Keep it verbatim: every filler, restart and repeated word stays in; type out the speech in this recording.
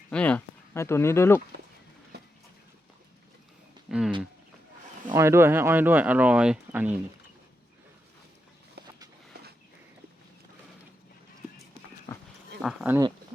นี่ให้ตัวนี้ด้วยลูก อืม อ้อยด้วยให้อ้อยด้วย อร่อย อันนี้นี่ อ่ะ อันนี้